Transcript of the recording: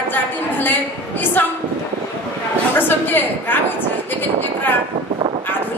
जाटिन भेलै, ई सब हमरा सबके गाबै छी, लेकिन एकरा आधुनिक।